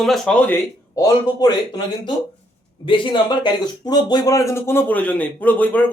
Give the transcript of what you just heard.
তোমরা সহজেই অল্প পড়ে তোমরা কিন্তু বেশি নাম্বার ক্যারি করছো। পুরো বই পড়ার কিন্তু কোনো প্রয়োজন নেই, পুরো বই পড়ার।